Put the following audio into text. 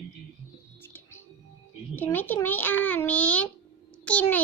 กินไหมกินไหมอาหารเม็ด กินหน่อย